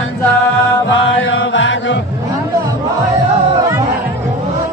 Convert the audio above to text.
भयो भागो।